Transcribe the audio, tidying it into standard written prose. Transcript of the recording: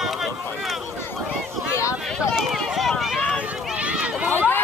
Yeah, but.